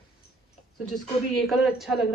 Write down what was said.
तो जिसको भी ये कलर अच्छा लग रहा।